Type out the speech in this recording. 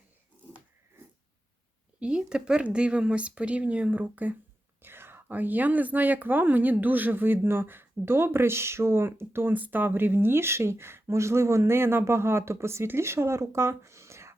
І тепер дивимось, порівнюємо руки. Я не знаю, як вам, мені дуже видно добре, що тон став рівніший, можливо, не набагато посвітлішала рука.